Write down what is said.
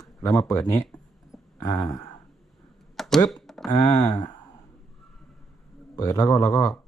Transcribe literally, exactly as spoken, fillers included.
แล้วมาเปิดนี้ อ่า ปึ๊บ อ่า เปิดแล้วก็เราก็